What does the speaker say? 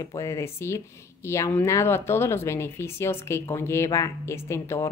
Se puede decir, y aunado a todos los beneficios que conlleva este entorno.